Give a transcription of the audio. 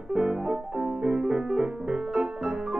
(no speech)